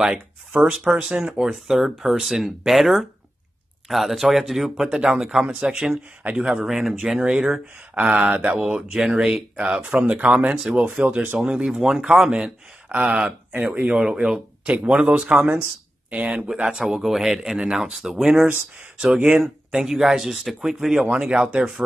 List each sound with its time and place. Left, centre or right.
0.0 s speech: centre
10.5 s speech: centre
10.8 s speech: right; by 12.0 s centre
12.3 s speech: right
14.9 s speech: right; by 21.8 s centre